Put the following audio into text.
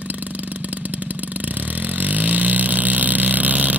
(no speech)